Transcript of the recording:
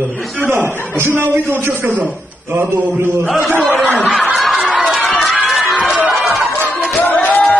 Сюда. А жена увидела, что сказала? Одобрила. Одобрила.